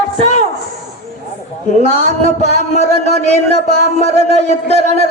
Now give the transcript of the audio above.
ನಾನು ಬಾಮರನು ನಿನ್ನ ಬಾಮರನು ಇದ್ದರಣ.